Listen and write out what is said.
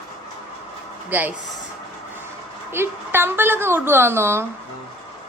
Guys, ഈ ടമ്പലൊക്കെ കൊണ്ടുപോവാന്നോ?